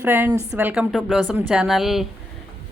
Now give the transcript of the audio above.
Friends, welcome to Blossom channel.